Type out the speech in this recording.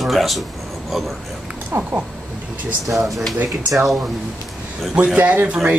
Passive alert, yeah. Oh, cool. And he just, and they could tell, and with that information.